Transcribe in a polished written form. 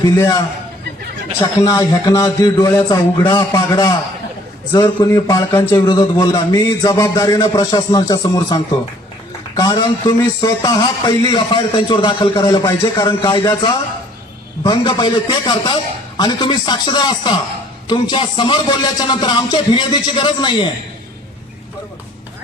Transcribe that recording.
पिल्या चकना ह्याकना दीड डोळ्याचा उघडा पागडा जर कोणी पाळकांच्या विरोधात बोलला, मी जबाबदारीनं प्रशासनाच्या समोर सांगतो, कारण तुम्ही स्वतः पहिली FIR त्यांच्यावर दाखल करायला पाहिजे, कारण कायद्याचा भंग पहिले ते करतात आणि तुम्ही साक्षीदार असता. तुमच्या समोर बोलल्याच्या नंतर आमच्या फिर्यादीची गरज नाहीये.